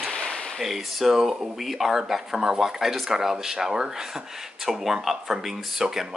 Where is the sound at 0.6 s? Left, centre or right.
Centre.